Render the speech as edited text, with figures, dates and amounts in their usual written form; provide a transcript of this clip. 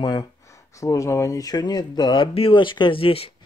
Сложного ничего нет. Да, обивочка здесь.